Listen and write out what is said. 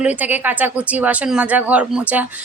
থাকে, কাচাকুচি, বাসন মাজা, ঘর মোছা।